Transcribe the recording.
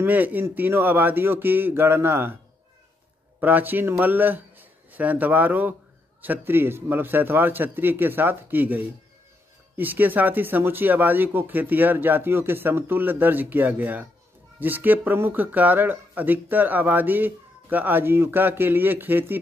में इन तीनों आबादियों की गणना प्राचीन मल्ल सैंथवारो क्षत्रिय मतलब सैंथवार क्षत्रिय के साथ की गई। इसके साथ ही समूची आबादी को खेतिहर जातियों के समतुल्य दर्ज किया गया, जिसके प्रमुख कारण अधिकतर आबादी का आजीविका के लिए खेती।